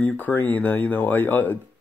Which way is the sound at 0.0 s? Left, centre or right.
Left.